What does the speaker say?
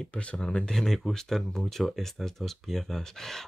Personalmente me gustan mucho estas dos piezas.